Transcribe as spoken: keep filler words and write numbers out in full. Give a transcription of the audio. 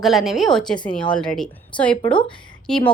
మొగ్గలు అనేవి వచ్చేసినాయి ఆల్రెడీ. సో ఇప్పుడు ఈ మొగ్గ.